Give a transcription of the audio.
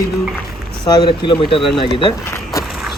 5,000 kilometre run ಆಗಿದೆ.